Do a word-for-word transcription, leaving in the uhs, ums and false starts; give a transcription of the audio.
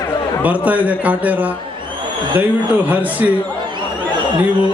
ಬರ್ತಾ ಇದೆ ಕಾಟೇರ. ದಯವಿಟ್ಟು ಹರಿಸಿ ನೀವು.